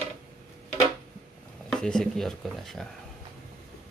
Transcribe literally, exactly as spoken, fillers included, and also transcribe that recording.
Isi-secure ko na siya.